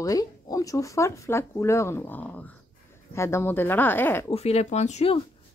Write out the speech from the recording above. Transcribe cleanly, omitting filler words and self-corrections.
ومتوفر في la couleur noire. هذا موديل رائع وفي les pointures.